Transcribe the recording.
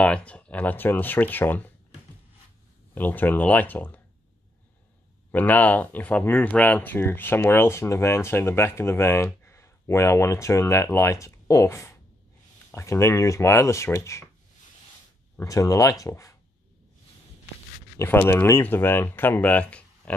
Light and I turn the switch on, it'll turn the light on. But now, if I've moved round to somewhere else in the van, say the back of the van, where I want to turn that light off, I can then use my other switch and turn the lights off. If I then leave the van, come back, and